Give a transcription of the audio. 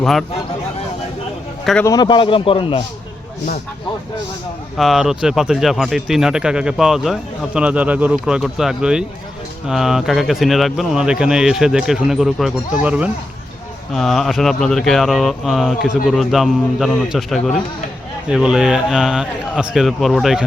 হাট। কাকা তো মনে হয় পাড়াগ্রাম করেন না? না। আর হচ্ছে পাতিলঝাপ হাট, এই তিন হাটে কাকাকে পাওয়া যায়। আপনারা যারা গরু ক্রয় করতে আগ্রহী কাকাকে চিনে রাখবেন, ওনার এখানে এসে দেখে শুনে গরু ক্রয় করতে পারবেন। আসলে আপনাদেরকে আরও কিছু গরুর দাম জানানোর চেষ্টা করি। এই বলে আজকের পর্বটা এখানে।